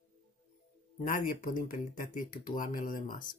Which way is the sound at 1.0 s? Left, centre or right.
Left.